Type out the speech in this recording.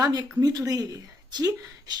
Там є кмітливі, ті,